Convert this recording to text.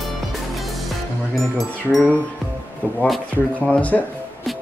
And we're gonna go through the walk-through closet.